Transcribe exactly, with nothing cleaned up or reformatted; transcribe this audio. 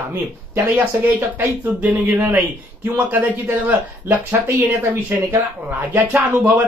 आम्ही त्याला या सगळ्या याच्यात काहीच देणं घेणं नाही किंवा कदाचित त्याला लक्षातही येण्याचा विषय नाही, कारण राजाच्या अनुभवात.